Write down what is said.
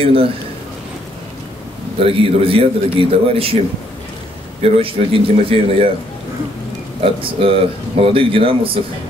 Дорогие друзья, дорогие товарищи, в первую очередь, Валентина Тимофеевна, я от молодых динамовцев.